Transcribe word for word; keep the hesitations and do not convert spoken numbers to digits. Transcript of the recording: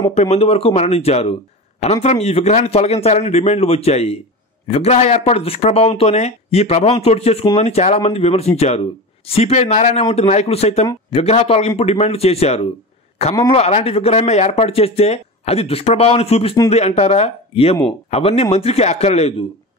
ముప్పై మంది వరకు మరణించారు. అనంతరం ఈ విగ్రహాన్ని తొలగించాలని డిమాండ్లు వచ్చాయి. విగ్రహ ఏర్పాటు దుష్ప్రభావంతోనే ఈ ప్రభావం చోటు చేసుకుందని చాలా మంది విమర్శించారు. సిపిఐ నారాయణ వంటి నాయకులు సైతం విగ్రహ తొలగింపు డిమాండ్లు చేశారు. ఖమ్మంలో అలాంటి విగ్రహమే ఏర్పాటు చేస్తే అది దుష్ప్రభావాన్ని చూపిస్తుంది అంటారా? ఏమో, అవన్నీ మంత్రికి అక్కర్లేదు.